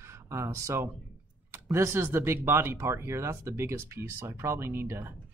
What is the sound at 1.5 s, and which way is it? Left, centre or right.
Speech, right.